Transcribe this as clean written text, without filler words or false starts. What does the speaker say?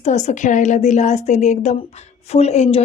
असं खेळायला दिलं आज त्यांनी एकदम फुल एन्जॉय.